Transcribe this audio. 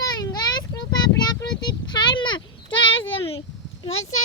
હિંગળાજ કૃપા પ્રાકૃતિક ફાર્મ. તો આ વરસાદ.